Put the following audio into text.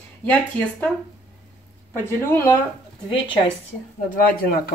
Я тесто поделю на две части, на два одинаковых.